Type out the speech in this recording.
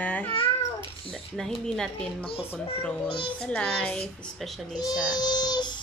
Na hindi natin makokontrol sa life, especially sa